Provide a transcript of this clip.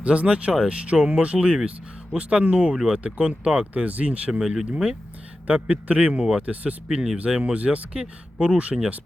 Зазначає, що можливість установлювати контакти з іншими людьми та підтримувати суспільні взаємозв'язки, порушення.